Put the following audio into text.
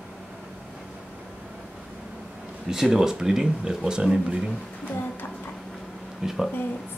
You said there was bleeding? There wasn't any bleeding? The top part. Which part? Where it's